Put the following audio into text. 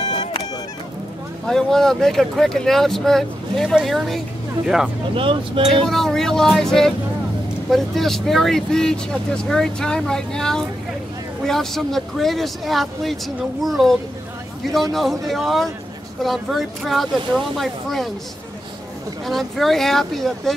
I want to make a quick announcement. Can anybody hear me? Yeah. Announcement. People don't realize it, but at this very beach, at this very time right now, we have some of the greatest athletes in the world. You don't know who they are, but I'm very proud that they're all my friends. And I'm very happy that they